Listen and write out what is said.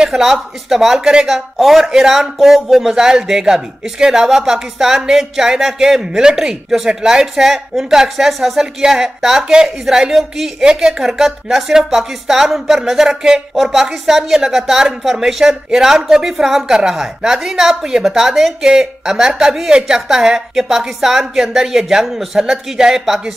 खिलाफ इस्तेमाल करेगा और ईरान को वो मिसाइल देगा भी। इसके अलावा पाकिस्तान ने चाइना के मिलिट्री जो सैटेलाइट्स है उनका एक्सेस हासिल किया है ताकि इजरायलियों की एक एक हरकत न सिर्फ पाकिस्तान उन पर नजर रखे और पाकिस्तान ये लगातार इंफॉर्मेशन ईरान को भी फराहम कर रहा है। नाज़रीन, आपको ये बता दें कि अमेरिका भी ये चाहता है कि पाकिस्तान के अंदर ये जंग मुसल्लत की जाए। पाकिस्तान।